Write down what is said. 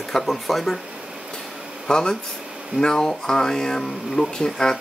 Carbon fiber pallets. Now I am looking at